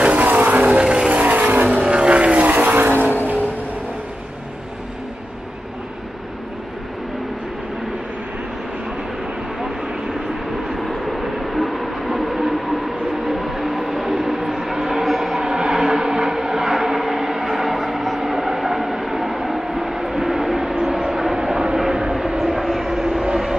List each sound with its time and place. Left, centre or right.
0.0 s vehicle: right
0.7 s vehicle: right
1.2 s vehicle: right
1.8 s vehicle: right
9.6 s vehicle: centre
10.7 s train: centre
21.7 s vehicle: centre